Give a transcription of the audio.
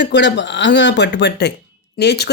కూడా బాగా పట్టుపట్టాయి. నేర్చుకో.